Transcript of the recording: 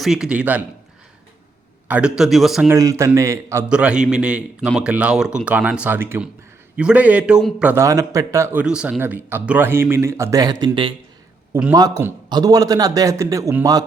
തൗഫീക്ക് ചെയ്താൽ അടുത്ത ദിവസങ്ങളിൽ തന്നെ അബ്ദുറഹീമിനെ നമുക്കെല്ലാവർക്കും കാണാൻ സാധിക്കും. ഇവിടെ ഏറ്റവും പ്രധാനപ്പെട്ട ഒരു സംഗതി, അബ്ദുറഹീമിന് അദ്ദേഹത്തിന്റെ ഉമ്മാക്കും അതുപോലെ തന്നെ അദ്ദേഹത്തിന്റെ ഉമ്മാക്ക്.